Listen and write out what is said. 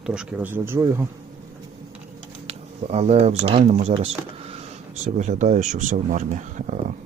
Трошки розряджу його. Але в загальному зараз все виглядає, що все в нормі.